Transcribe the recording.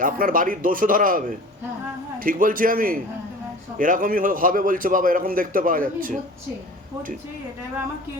আপনার বাড়ির দোষও ধরা হবে। হ্যাঁ। ঠিক বলছি আমি? এরকমই হবে বলছে বাবা, এরকম দেখতে পাওয়া যাচ্ছে। হচ্ছে। হচ্ছে এটা। এবার আমার কে।